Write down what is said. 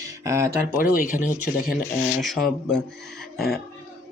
তারপরেও এখানে হচ্ছে দেখেন সব।